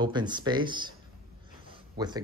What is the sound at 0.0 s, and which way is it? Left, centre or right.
Speech, centre.